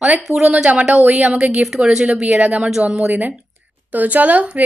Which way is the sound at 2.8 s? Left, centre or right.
Right.